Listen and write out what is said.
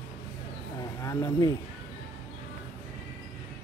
Hanami.